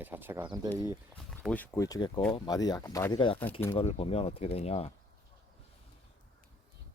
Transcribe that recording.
자체가. 근데 이 59 이쪽에 거 마디가 약간 긴 거를 보면 어떻게 되냐.